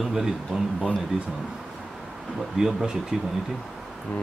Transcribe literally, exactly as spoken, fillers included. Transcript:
Don't know whether it's born, born like this or not. What, do you brush your teeth or anything?